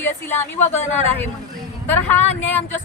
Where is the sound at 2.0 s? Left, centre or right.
Centre.